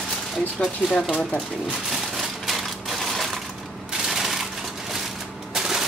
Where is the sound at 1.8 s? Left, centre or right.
Centre.